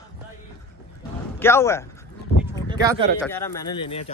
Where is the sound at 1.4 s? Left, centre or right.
Centre.